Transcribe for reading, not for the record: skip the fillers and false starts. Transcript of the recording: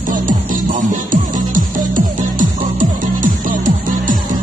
Mambo.